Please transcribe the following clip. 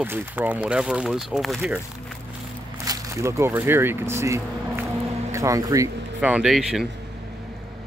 Probably from whatever was over here. If you look over here, you can see concrete foundation.